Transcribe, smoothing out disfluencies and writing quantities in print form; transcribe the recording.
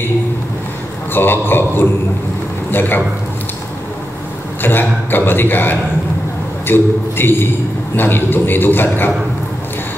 ขอขอบคุณ นะครับ คณะกรรมาธิการ ชุดที่นั่งอยู่ตรงนี้ทุกท่านครับ